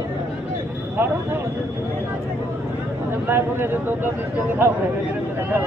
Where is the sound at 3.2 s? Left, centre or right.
Right.